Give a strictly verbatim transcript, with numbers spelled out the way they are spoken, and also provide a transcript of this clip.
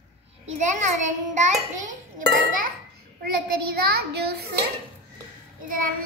இதை நான் ரெண்டா இப்படி இங்கே பாருங்க, உள்ள தெரியுதா ஜூஸு? இதை.